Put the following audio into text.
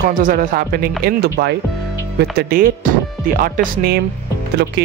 Concerts that is happening in Dubai with the date, the artist name, the location.